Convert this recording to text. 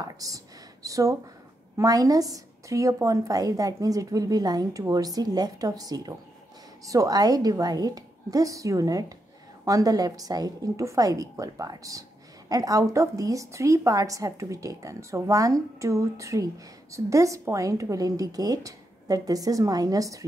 Parts. So minus 3 upon 5, that means it will be lying towards the left of 0. So I divide this unit on the left side into 5 equal parts, and out of these 3 parts have to be taken. So 1, 2, 3. So this point will indicate that this is minus 3.